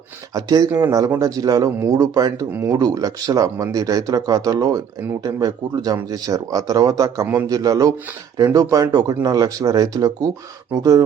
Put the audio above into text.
అత్యధికంగా నల్గొండ జిల్లాలో 3.3 లక్షల మంది రైతుల ఖాతాల్లో 180 కోట్లు జమ చేశారు. ఆ తర్వాత ఖమ్మం జిల్లాలో 2.14 లక్షల రైతులకు 100.